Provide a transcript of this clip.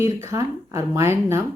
খান আর মায়ের নাম।